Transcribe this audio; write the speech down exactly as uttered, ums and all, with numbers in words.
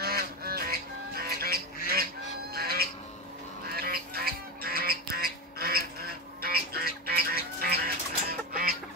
(no speech)